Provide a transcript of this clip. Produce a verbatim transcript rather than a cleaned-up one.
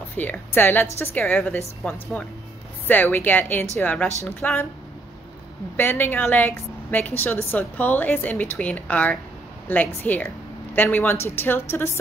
Here. So let's just go over this once more. So we get into our Russian climb, bending our legs, making sure the silk pole is in between our legs here. Then we want to tilt to the